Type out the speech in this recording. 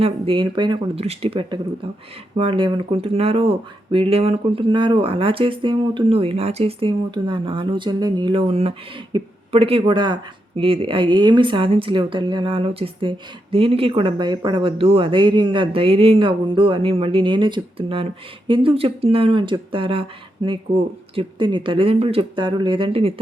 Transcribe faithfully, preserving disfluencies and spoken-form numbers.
దేనిపైన కూడా దృష్టి పెట్టగలుగుతావు. వాళ్ళు ఏమనుకుంటున్నారో, వీళ్ళు ఏమనుకుంటున్నారో, అలా చేస్తే ఏమవుతుందో, ఇలా చేస్తే ఏమవుతుందో అన్న ఆలోచనలే నీలో ఉన్న ఇప్పటికీ కూడా ఏది ఏమీ సాధించలేవు తల్లి అలా ఆలోచిస్తే. దేనికి కూడా భయపడవద్దు, అధైర్యంగా ధైర్యంగా ఉండు అని మళ్ళీ నేనే చెప్తున్నాను. ఎందుకు చెప్తున్నాను అని చెప్తారా? నీకు చెప్తే నీ తల్లిదండ్రులు చెప్తారు, లేదంటే నీ.